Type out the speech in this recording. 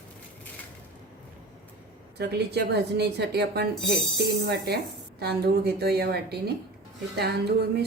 चकलीच्या भाजणीसाठी आपण हे 3 वाट्या तांदूळ घेतो या वाटीने. हे तांदूळ मी